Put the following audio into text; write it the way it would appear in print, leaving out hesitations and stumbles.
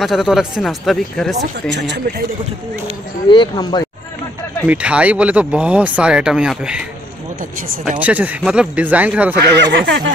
चाहते तो अलग से नाश्ता भी कर सकते हैं। अच्छा मिठाई देखो छत्तीसगढ़ में। एक नंबर मिठाई बोले तो बहुत सारे आइटम है यहाँ पे, बहुत अच्छे से अच्छे अच्छे मतलब डिज़ाइन के साथ सजा हुआ है।